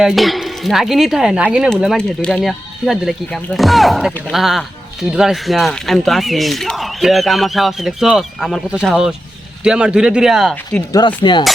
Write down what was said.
এই যে নাগিনী থাকে, নাগিনে বলে মানুষ ধরে নিয়ে ঠিক দিলে কি কাম করে? না, তুই ধরাইস না, আমি তো আছি। দেখ আমার সাহস দেখছস, আমার কত সাহস। তুই আমার ধীরে ধীরে তুই ধরাস না।